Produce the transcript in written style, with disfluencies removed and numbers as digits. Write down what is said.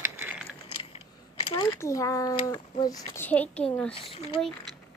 Frankie was taking a sleep.